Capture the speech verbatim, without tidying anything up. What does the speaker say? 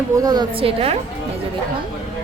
বোঝা যাচ্ছে এটার, এই যে দেখুন।